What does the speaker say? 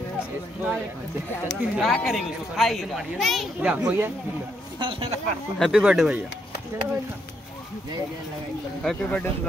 क्या करेंगे उसको, खाएगा? जा हो गया। हैप्पी बर्थडे भैया, हैप्पी बर्थडे।